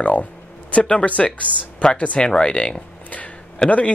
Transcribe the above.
Tip number 6, practice handwriting. Another